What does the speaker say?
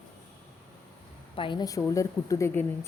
పైన షోల్డర్ కుట్టు దగ్గర నుంచి.